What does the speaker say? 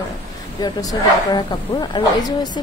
পিয়ৰ টচৰ বোৱা কৰা কাপোৰ। আৰু এইযোৰ হৈছে।